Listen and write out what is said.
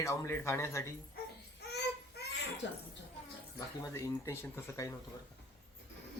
Omelette खाण्यासाठी. बाकी माझं इंटेन्शन तसं काही नव्हतं बरं का.